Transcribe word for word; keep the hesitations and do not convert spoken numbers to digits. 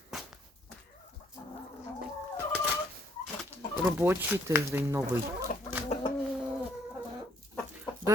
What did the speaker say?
Робочий тиждень новий.